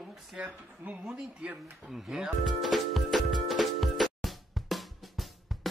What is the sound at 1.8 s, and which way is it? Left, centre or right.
Music, centre.